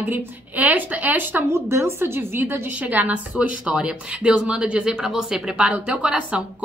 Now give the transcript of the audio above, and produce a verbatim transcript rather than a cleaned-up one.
Esta, esta mudança de vida de chegar na sua história. Deus manda dizer pra você, prepara o teu coração.